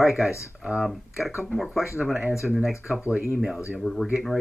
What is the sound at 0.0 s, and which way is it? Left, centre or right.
Speech, centre.